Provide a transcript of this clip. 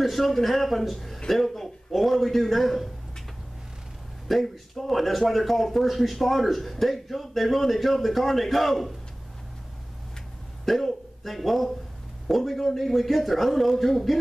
As something happens, they don't go, well, what do we do now? They respond. That's why they're called first responders. They jump, they run, they jump in the car, and they go. They don't think, well, what are we going to need when we get there? I don't know. Get